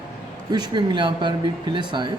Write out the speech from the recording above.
3000 mAh bir pile sahip.